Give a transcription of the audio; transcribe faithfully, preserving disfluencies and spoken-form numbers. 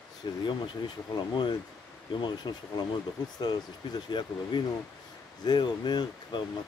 שזה יום השני של חול המועד, יום הראשון של חול המועד בחוץ לארץ, אושפיזא של יעקב אבינו, זה אומר כבר.